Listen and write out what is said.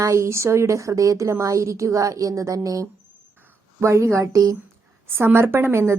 ഈശോയുടെ ഹൃദയത്തിലുമായിരിക്കുക എന്ന് തന്നെ. വഴികാട്ടി. സമർപ്പണമെന്നത്.